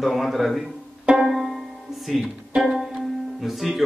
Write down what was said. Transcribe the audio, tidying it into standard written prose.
ما ته راځي سی، نو سی کې.